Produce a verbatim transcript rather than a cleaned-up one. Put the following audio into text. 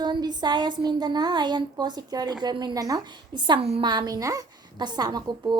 Visayas, Mindanao. Ayan po si Curly Girl Mindanao. Isang mami na. Kasama ko po.